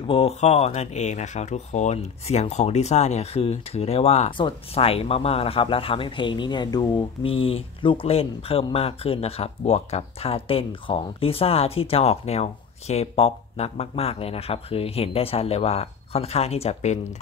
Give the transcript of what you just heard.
Vocal นั่นเองนะครับทุกคนเสียงของลิซ่าเนี่ยคือถือได้ว่าสดใสมากๆนะครับและทำให้เพลงนี้เนี่ยดูมีลูกเล่นเพิ่มมากขึ้นนะครับบวกกับท่าเต้นของลิซ่าที่จะออกแนว K-POP นักมากๆเลยนะครับคือเห็นได้ชัดเลยว่าค่อนข้างที่จะเป็น